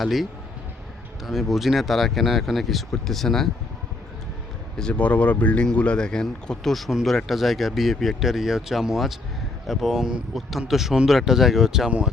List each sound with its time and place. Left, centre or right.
0.0 s speech: centre
4.8 s speech: centre
11.9 s speech: centre